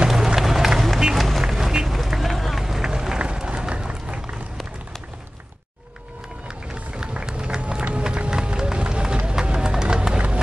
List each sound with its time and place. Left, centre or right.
0.1 s run: centre
1.5 s run: centre
3.2 s music: right
6.4 s run: centre
9.6 s music: centre